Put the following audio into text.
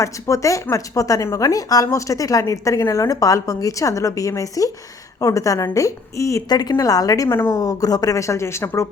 మర్చిపోతానేమో కానీ ఆల్మోస్ట్ అయితే ఇట్లా ఇత్తడి గిన్నెలోనే పాలు పొంగిచ్చి అందులో బియ్యం వేసి వండుతానండి. ఈ ఇత్తడి గిన్నెలు ఆల్రెడీ మనము గృహప్రవేశాలు చేసినప్పుడు